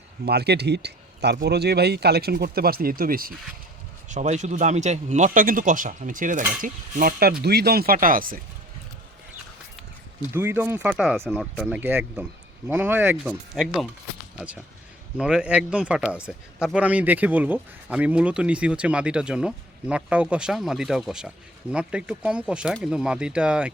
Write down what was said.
Market hit, তারপরও যে ভাই কালেকশন করতে পারছি এই তো বেশি। সবাই শুধু দামি চাই। নটটা কিন্তু কষা, আমি ছেড়ে দেখাচ্ছি। নটটার দুই দম ফাটা আছে, দুই দম ফাটা আছে নটটা, নাকি একদম? মনে হয় একদম, একদম। আচ্ছা, নরের একদম ফাটা আছে। তারপর আমি দেখে বলবো। আমি মূলত নিছি হচ্ছে মাদিটার জন্য। নটটাও কষা, মাদিটাও কষা। নটটা একটু কম কষা, কিন্তু মাদিটা।